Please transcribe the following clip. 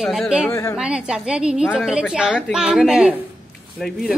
ꯅꯠꯇꯦ, ꯃꯥꯅ ꯆꯥꯖꯔꯤꯅꯤ꯫ ꯆꯣꯀꯣꯂꯦꯠꯁꯦ ꯌꯥꯝ ꯄꯥꯝꯕꯅꯤ꯫ ꯂꯩꯕꯤꯔꯒ꯫